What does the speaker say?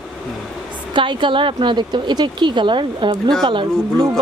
Sky colour আপনারা দেখতে, এটা কি colour? Blue colour, blue.